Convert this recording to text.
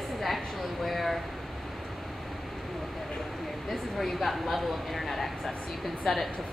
This is actually where, look at it up here. This is where you've got level of internet access. So you can set it to